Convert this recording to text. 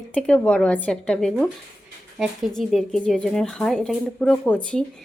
এর থেকেও বড় আছে একটা বেগুন, 1 কেজি 1.5 কেজি ওজনের হয়। এটা কিন্তু পুরো কচি।